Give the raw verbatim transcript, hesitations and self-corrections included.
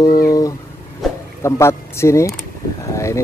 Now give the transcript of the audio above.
Tempat sini. Nah, ini.